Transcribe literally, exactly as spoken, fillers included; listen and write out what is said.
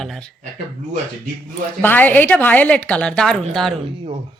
একটা ব্লু আছে, deep blue আছে। ভাই, এইটা ভায়োলেট কালার, দারুণ দারুণ। ওই ও।